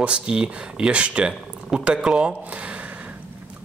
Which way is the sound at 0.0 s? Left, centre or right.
Right.